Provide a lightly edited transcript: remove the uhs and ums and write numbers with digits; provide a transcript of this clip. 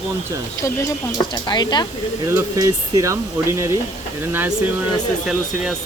50। 1450 টাকা। এটা? এটা হলো face serum ordinary. এটা নায়াসিনামাইড আছে, স্যালিসিলিক।